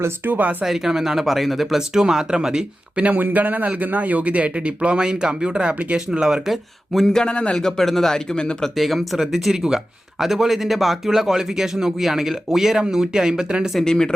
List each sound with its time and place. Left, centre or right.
0.3 s speech: right
0.6 s a man's voice: centre
1.9 s a man's voice: centre
2.9 s a man's voice: right; by 6.6 s centre
7.1 s a man's voice: centre; by 13.7 s right
13.8 s speech: centre